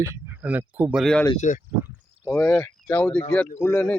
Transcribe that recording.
અને ખૂબ હરિયાળી છે. હવે ત્યાં સુધી ગેટ ખુલે નહીં.